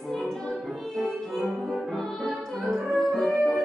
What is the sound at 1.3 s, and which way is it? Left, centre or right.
Music, right.